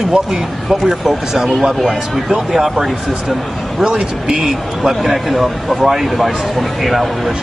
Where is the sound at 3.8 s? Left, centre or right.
Centre.